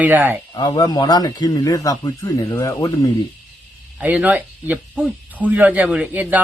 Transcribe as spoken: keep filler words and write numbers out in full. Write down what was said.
ได้ အဝဲမော်ရနေခိမီလေးသာဖူချွေနေလေအိုတမီလီ 哎那也不推了这不是一。